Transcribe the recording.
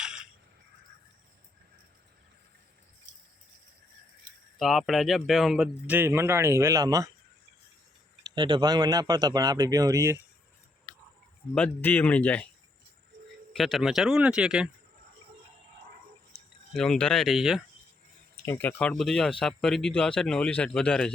તો આપણે જે ભેહું બધી મંડાણી વેલામાં, એટલે ભાંગવા ના પડતા, પણ આપણી ભેહું રહીએ બધી એમની જાય. ખેતરમાં ચરવું નથી કે એટલે આમ ધરાઈ રહી છે, કેમ કે ખડ બધું સાફ કરી દીધું આ સાઈડ ને ઓલી સાઈડ વધારે છે.